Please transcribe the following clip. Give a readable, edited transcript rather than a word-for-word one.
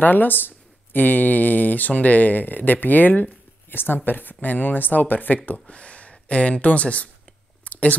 Y son de piel, están en un estado perfecto. Entonces, es